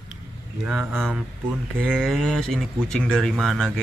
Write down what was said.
Ya ampun guys, ini kucing dari mana guys?